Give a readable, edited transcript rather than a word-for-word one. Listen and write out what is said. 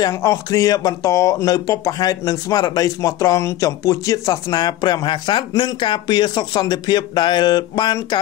ទាំងអស់គ្នាបន្តនៅបុព្វហេតុនិងស្មារតីស្មោះត្រង់ចំពោះជាតិសាសនាព្រះមហាក្សត្រ និងការពារសុខសន្តិភាពដែលបាន។